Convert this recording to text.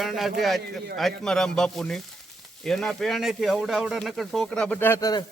પ્રેરણા છે આત્મારામ બાપુની, એના પ્રેરણાથી અવડા અવડા નકર છોકરા બધા અત્યારે.